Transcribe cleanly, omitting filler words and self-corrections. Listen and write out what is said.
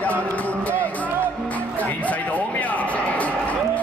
Inside Omia.